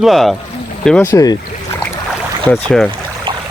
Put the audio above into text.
বা এ মাসে? আচ্ছা।